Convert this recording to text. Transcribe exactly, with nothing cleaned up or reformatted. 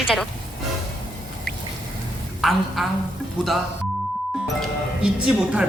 앙앙보다 잊지 못할.